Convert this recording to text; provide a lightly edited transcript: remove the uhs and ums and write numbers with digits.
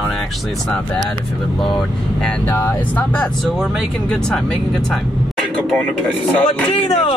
Actually, it's not bad if it would load, and it's not bad. So we're making good time, making good time. Pick up on the pace. Latino!